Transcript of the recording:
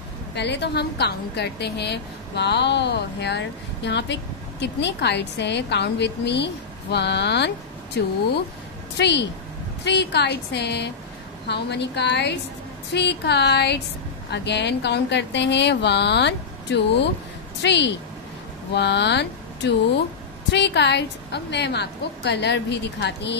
पहले तो हम काउंट करते हैं। वाओ, here यहाँ पे कितने काइट्स हैं? Count with me, 1 2 3, 3 kites हैं। How many kites? 3 kites. Again count करते हैं, 1 2 3, 1 2 3 kites. अब मैम आपको कलर भी दिखाती हैं।